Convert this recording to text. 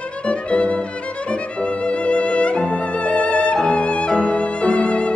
(no speech)